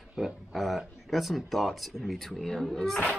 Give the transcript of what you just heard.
But I got some thoughts in between. I was